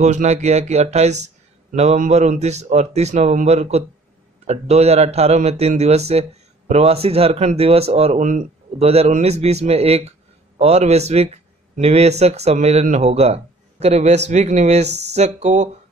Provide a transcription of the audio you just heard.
घोषणा किया कि 28 नवंबर, 29 और 30 नवंबर को 2018 में 3 दिवसीय प्रवासी झारखंड दिवस और 2019-20 में एक और वैश्विक निवेशक सम्मेलन होगा। करें वैश्विक निवेशकों।